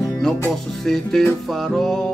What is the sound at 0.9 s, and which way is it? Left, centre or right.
Music, centre.